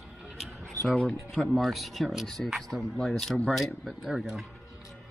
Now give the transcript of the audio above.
So we're putting marks. You can't really see because the light is so bright, but there we go.